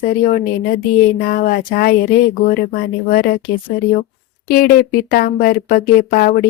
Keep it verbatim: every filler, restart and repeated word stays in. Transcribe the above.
ને નદીએ નાવા જાય રે ગોરમાને વર કેસરિયો. કેડે પીતાંબર, પગે પાવડી.